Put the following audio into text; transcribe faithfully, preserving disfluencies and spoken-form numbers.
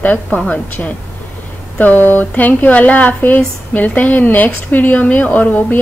तक पहुंच जाएँ। तो thank you, अल्लाह हाफिज़। मिलते हैं नेक्स्ट वीडियो में और वो भी।